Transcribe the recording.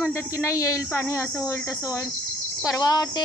म्हणतात की नाही येईल पाणी, असं होईल तसं होईल. परवा ते.